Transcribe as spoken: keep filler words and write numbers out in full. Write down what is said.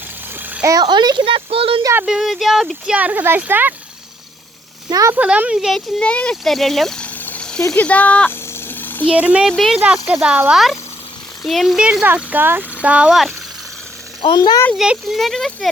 Ee, on iki dakika olunca bir video bitiyor arkadaşlar. Ne yapalım? Zeytinleri gösterelim. Çünkü daha yirmi bir dakika daha var. yirmi bir dakika daha var. Ondan zeytinleri gösterelim.